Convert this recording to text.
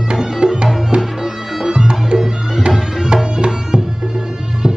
(no speech)